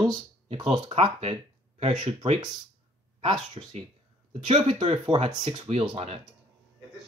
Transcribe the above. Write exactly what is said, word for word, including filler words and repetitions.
Enclosed cockpit, parachute brakes, passenger seat. The T R P thirty-four had six wheels on it.